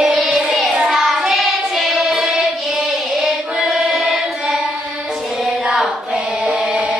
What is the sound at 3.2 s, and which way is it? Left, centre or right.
Singing, centre.